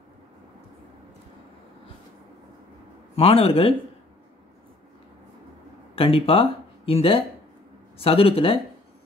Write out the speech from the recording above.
மாணவர்கள் கண்டிப்பாக இந்த சதுரத்தில்.